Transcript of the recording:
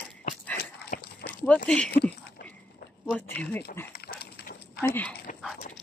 Buti. Buti, wait. Okay.